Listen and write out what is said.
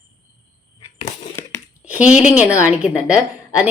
Healing എന്ന് കാണിക്കുന്നുണ്ട്.